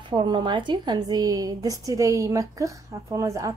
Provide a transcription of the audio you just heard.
ፎርኖ ማለት እዩ። ከምዚ ድስቲ ደይመክኽ ኣብ ፎርኖ ዝኣቱ።